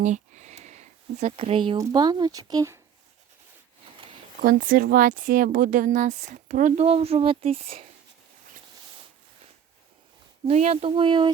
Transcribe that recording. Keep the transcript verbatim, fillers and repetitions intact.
Закрию баночки. Консервація буде в нас продовжуватись. Ну, я думаю,